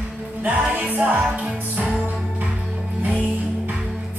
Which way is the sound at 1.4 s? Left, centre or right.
Centre.